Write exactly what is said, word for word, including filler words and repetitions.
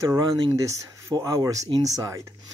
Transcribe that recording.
After running this four hours inside,